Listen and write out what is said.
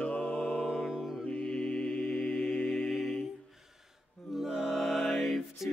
Only life.